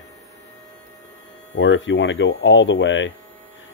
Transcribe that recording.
Or if you want to go all the way.